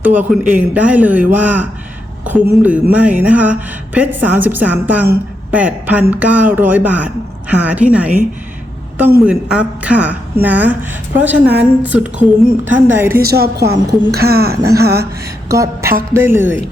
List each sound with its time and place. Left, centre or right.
0.0 s a woman's voice: centre
9.2 s a woman's voice: centre
13.2 s a woman's voice: right
14.5 s a woman's voice: centre
14.8 s a woman's voice: right
15.4 s a woman's voice: centre